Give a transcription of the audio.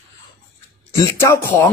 เจ้าของ